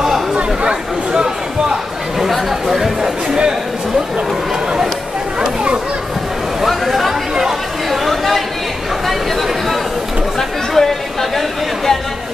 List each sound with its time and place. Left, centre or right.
0.4 s chatter: right
1.1 s a sound: right
2.1 s chatter: centre
3.0 s a sound: right
6.7 s chatter: centre
7.9 s chatter: centre
10.7 s chatter: centre